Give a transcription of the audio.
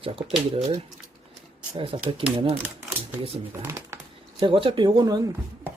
자, 껍데기를 살살 벗기면은 되겠습니다. 제가 어차피 요거는